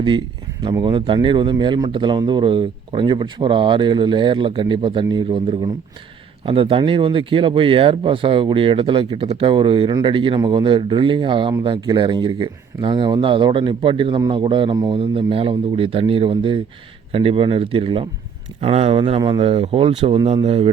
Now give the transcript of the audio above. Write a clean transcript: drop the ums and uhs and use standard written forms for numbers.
நமக்கு வந்து தண்ணீர் வந்து மேல்மட்டத்தில் வந்து ஒரு குறைஞ்சபட்சம் ஒரு 6-7 லேயரில் கண்டிப்பாக தண்ணீர் வந்திருக்கணும். அந்த தண்ணீர் வந்து கீழே போய் ஏர் பாஸ் ஆகக்கூடிய இடத்துல கிட்டத்தட்ட ஒரு 2 அடிக்கு நமக்கு வந்து ட்ரில்லிங் ஆகாமல் தான் கீழே இறங்கியிருக்கு. நாங்கள் வந்து அதோட நிப்பாட்டியிருந்தோம்னா கூட நம்ம வந்து இந்த மேலே வந்து கூடிய தண்ணீரை வந்து கண்டிப்பாக நிறுத்தியிருக்கலாம். ஆனால் வந்து நம்ம அந்த ஹோல்ஸை வந்து அந்த.